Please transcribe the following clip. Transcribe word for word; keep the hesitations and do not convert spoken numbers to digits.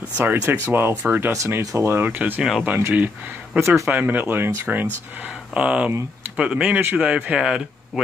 Sorry, it takes a while for Destiny to load because, you know, Bungie with their five minute loading screens. Um, but the main issue that I've had